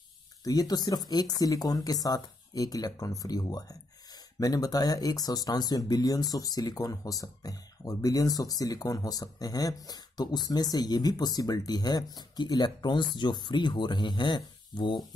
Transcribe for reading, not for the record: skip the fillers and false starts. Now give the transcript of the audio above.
तो ये तो सिर्फ एक सिलिकॉन के साथ एक इलेक्ट्रॉन फ्री हुआ है। मैंने बताया एक सब्सटेंस में billions of silicon हो सकते हैं और billions of silicon हो सकते हैं, तो उसमें से ये भी पॉसिबिलिटी है कि इलेक्ट्रॉन्स जो फ्री हो रहे हैं वो।